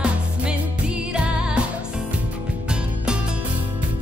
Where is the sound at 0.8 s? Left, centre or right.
Right.